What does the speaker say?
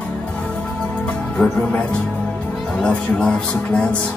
Red Roomette, I love your love so glance.